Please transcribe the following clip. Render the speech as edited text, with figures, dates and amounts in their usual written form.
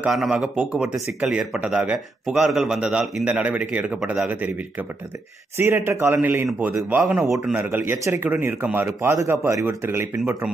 காரணமாக போக்குவரத்து சிக்கல் ஏற்பட்டதாக புகார்கள் வந்ததால் இந்த நடவடிக்கை எடுக்கப்பட்டதாக தெரிவிக்கப்பட்டது. சீரற்ற காலநிலையின் போது வாகன ஓட்டுநர்கள் எச்சரிக்கையுடன் இருக்குமாறு பாதுகாப்பு அறிவுறுத்தல்களை பின்பற்றும்.